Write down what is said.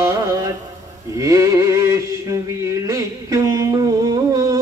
യേശു വിളിക്കുന്നു.